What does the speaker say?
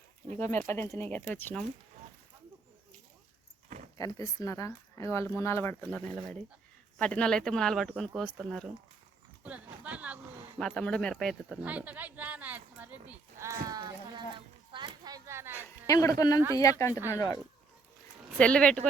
ఇగో మిరప దించనీకైతే వచ్చినాం. కనిపిస్తున్నారా? ఇగో వాళ్ళు మునాలు పడుతున్నారు నిలబడి. పట్టిన వాళ్ళు అయితే మునాలు పట్టుకొని కోస్తున్నారు. మా తమ్ముడు మిరప ఎత్తుతున్నాడు. మేము కూడా కొన్నాం తీయక్క అంటున్నాడు వాడు. సెల్లు పెట్టుకొని.